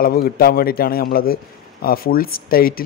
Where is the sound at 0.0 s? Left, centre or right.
Left.